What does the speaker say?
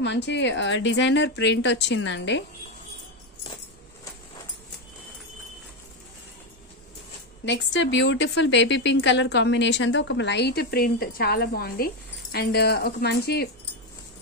మంచి designer print వచ్చిందండి. Next beautiful baby pink colour combination తో ఒక లైట్ ప్రింట్ చాలా బాగుంది. అండ్ ఒక మంచి